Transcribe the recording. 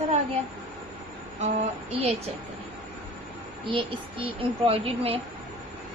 आ गया। और ये चेक करें, ये इसकी एम्ब्रॉयडर्ड में।